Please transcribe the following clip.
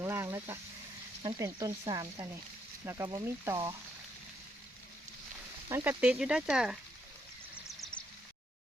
ล่างแล้วจ้ะ มันเป็นต้นสามจ้ะนี่ แล้วก็บ่มีตอ มันก็ติดอยู่ได้อจ้ะ